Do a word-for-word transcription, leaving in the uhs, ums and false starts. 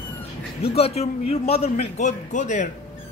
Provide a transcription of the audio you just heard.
You got your your mother milk. Go go there.